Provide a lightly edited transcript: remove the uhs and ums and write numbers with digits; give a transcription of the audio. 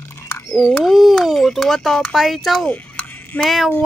โอ้ตัวต่อไปเจ้า แม่วัว